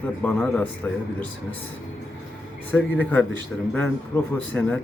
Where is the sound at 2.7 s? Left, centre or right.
Centre.